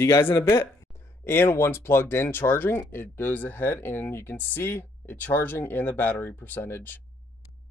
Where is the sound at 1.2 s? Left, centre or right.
Left.